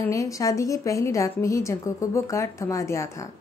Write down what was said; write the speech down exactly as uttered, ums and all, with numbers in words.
ने शादी की पहली रात में ही जंगकुक को वो कार्ड थमा दिया था।